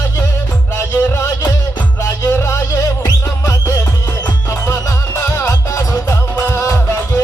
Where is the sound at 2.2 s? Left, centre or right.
Left.